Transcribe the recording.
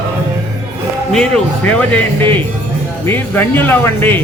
మీరు సేవ చేయండి, మీరు ధన్యులవ్వండి.